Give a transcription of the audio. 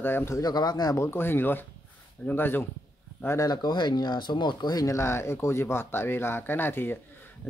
Đây em thử cho các bác nghe bốn cấu hình luôn. Chúng ta dùng. Đây là cấu hình số 1, cấu hình này là Eco Reverb, tại vì là cái này thì.